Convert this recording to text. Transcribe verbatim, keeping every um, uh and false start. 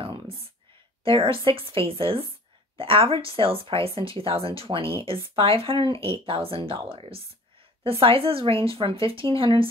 Homes. There are six phases. The average sales price in two thousand twenty is five hundred eight thousand dollars. The sizes range from fifteen hundred.